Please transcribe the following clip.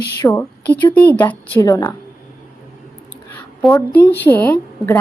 দৃশ্য কিছুতেই যাচ্ছিল না। পরদিন সে।